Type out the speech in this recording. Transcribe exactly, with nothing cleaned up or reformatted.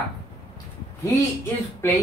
He is playing.